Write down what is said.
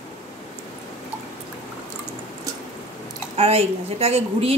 2.5 glass. এটা আগে ঘুরিয়ে।